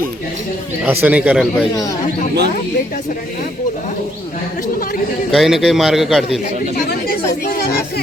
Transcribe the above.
असं नाही करायला पाहिजे. भेटा सरांना, बोला, प्रश्न मार्गी. काही ना काही मार्ग काढतील.